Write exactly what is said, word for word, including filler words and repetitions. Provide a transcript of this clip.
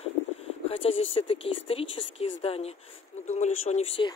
Хотя здесь все такие исторические здания. Мы думали, что они все.